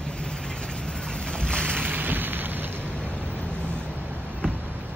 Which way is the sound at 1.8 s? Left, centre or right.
Right.